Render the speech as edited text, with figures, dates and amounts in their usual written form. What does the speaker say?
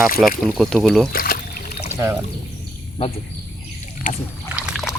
শাপলা ফুল কতগুলো। আছে।